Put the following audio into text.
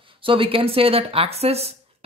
So we can say that access